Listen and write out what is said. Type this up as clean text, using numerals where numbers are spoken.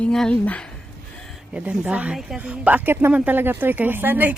Hingal na. Kaya dandahan. Paakyat naman talaga to eh. Kaya Sanay.